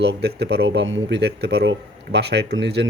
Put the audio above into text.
Blog দেখতে পারো বা মুভি দেখতে পারো, বাসায় একটু নিজে।